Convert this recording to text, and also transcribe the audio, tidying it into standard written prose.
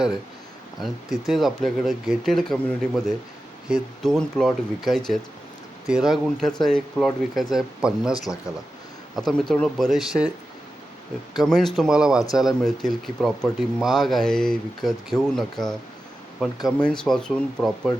आहे आणि तिथेच आपल्याकडे गेटेड कम्युनिटीमध्ये हे दोन प्लॉट विकायचे आहेत. 13 गुंठ्याचा एक प्लॉट विकायचा आहे 50 लाखाला. आता मित्रांनो, बरेचसे कमेंट्स तुम्हाला वाचायला मिळतील की प्रॉपर्टी महाग आहे, विकत घेऊ नका. पण कमेंट्स वाचून प्रॉपर्टी.